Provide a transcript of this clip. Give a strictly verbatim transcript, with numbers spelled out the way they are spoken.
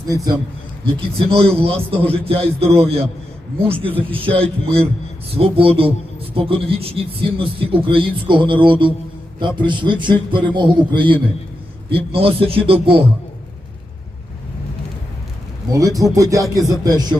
Які ціною власного життя і здоров'я мужньо захищають мир, свободу, споконвічні цінності українського народу та пришвидшують перемогу України, підносячи до Бога молитву подяки за те, що